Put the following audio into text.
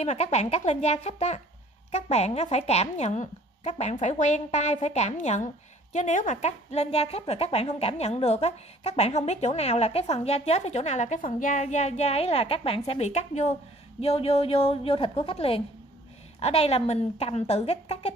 Khi mà các bạn cắt lên da khách á, các bạn phải cảm nhận, các bạn phải quen tay, phải cảm nhận. Chứ nếu mà cắt lên da khách rồi các bạn không cảm nhận được á, các bạn không biết chỗ nào là cái phần da chết, chỗ nào là cái phần da ấy, là các bạn sẽ bị cắt vô thịt của khách liền. Ở đây là mình cầm tự cắt cái.